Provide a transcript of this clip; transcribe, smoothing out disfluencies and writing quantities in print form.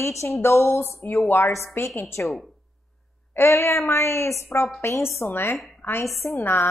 Teaching those you are speaking to. Ele é mais propenso, né, a ensinar.